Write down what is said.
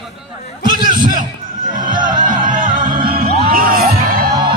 던져주세요.